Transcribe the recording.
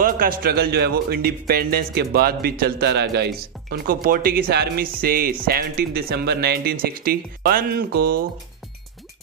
का स्ट्रगल जो है वो इंडिपेंडेंस के बाद भी चलता रहा गाइस। उनको पोर्टुगीज आर्मी से 17 दिसंबर 1961 को।